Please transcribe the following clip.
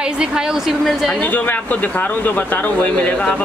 Price दिखाया उसी पे मिल जाएगा। हाँ जी, जो मैं आपको दिखा रहा हूँ, जो बता रहा हूँ वही मिलेगा। आप।